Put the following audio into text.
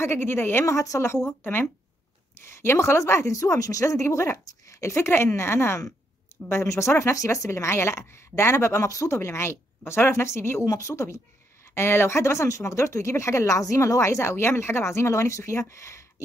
حاجة جديدة يا اما هتصلحوها، تمام، يا اما خلاص بقى هتنسوها، مش لازم تجيبوا غيرها. الفكرة ان أنا مش بصرف نفسي بس باللي معايا، لا، ده أنا ببقى مبسوطة باللي معايا، بصرف نفسي بيه ومبسوطة بيه. أنا لو حد مثلا مش في مقدرته يجيب الحاجة العظيمة اللي هو عايزها أو يعمل الحاجة العظيمة اللي هو نفسه فيها.